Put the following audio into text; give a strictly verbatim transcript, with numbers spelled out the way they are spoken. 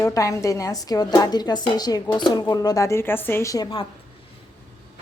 Time দেয়নি। আজকে ওর দাদির কাছে এসে গোসল করলো, দাদির কাছে এসে ভাত।